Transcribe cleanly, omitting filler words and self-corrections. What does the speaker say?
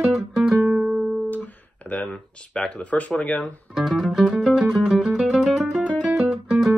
And then just back to the first one again.